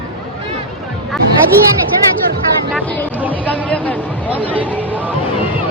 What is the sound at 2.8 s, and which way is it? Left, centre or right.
Speech, centre.